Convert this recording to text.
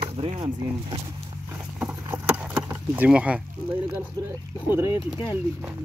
خضرين مزيانين. دي موحى. والله الا كان الخضريات كاع.